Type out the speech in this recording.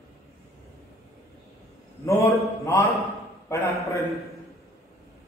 Norepinephrine.